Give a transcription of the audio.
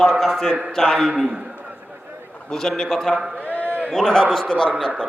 কাছে চাইনি। বুঝেননি কথা? মনে হয় বুঝতে পারেননি আপনারা।